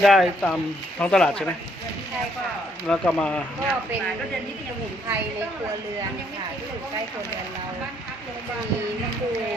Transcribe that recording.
ได้ตามท้องตลาดใช่ไหม ใช่ค่ะ แล้วก็มา ก็เป็นสมุนไพรในครัวเรือนค่ะที่อยู่ใกล้ครัวเรือนเรา จะมีมะกรู